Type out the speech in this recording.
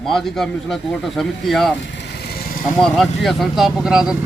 ಮಾದಿಗ ಮೀಸಲಾತಿ ಹೋರಾಟ ಸಮಿತಿಯ ನಮ್ಮ ರಾಷ್ಟ್ರೀಯ ಸಂಸ್ಥಾಪಕರಾದಂಥ.